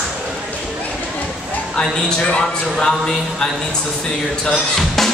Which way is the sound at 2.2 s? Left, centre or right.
Centre.